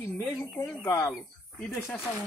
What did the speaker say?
Mesmo com um galo e deixar essa lona.